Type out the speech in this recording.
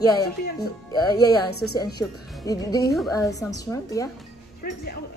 Yeah. Sushi and soup. Yeah, sushi and soup. Do you have some shrimp? Yeah. Shrimp, yeah.